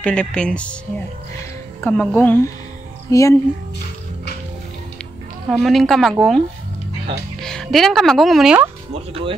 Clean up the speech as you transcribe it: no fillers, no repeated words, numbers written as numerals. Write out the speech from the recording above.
Philippines. Yan. Kamagong. Yan. Amo ning kamagong. Di nang kamagong mo niyo? Muro siguro eh.